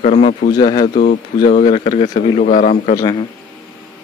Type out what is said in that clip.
विश्वकर्मा पूजा है तो पूजा वगैरह करके सभी लोग आराम कर रहे हैं।